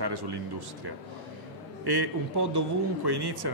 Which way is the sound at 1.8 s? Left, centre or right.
Right.